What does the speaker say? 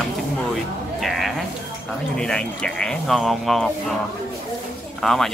90 chả. Đó, Uni đang chả ngon không, ngon không, ngon. Đó mà.